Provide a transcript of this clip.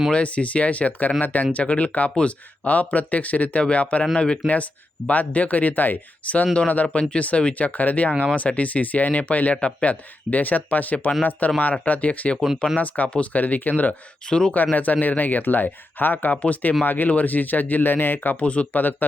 मुळे CCI शेतकऱ्यांना त्यांच्याकडील कापूस अप्रत्यक्षरित्या व्यापाऱ्यांना विकण्यास बाध्य करीत आहे. सन 2025-26च्या खरेदी हंगामासाठी CCIने पहिल्या टप्प्यात देशात 550 तर महाराष्ट्रात 149 कापूस खरेदी केंद्र सुरू करण्याचा निर्णय घेतला आहे. हा कापूस ते मागील वर्षीच्या जिल्हानिहाय कापूस उत्पादकता.